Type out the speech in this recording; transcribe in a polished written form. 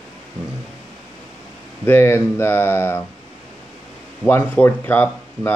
Then, 1/4 cup na.